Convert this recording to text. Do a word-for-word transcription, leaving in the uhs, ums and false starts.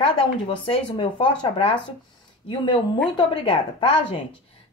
Cada um de vocês, o meu forte abraço e o meu muito obrigada, tá, gente?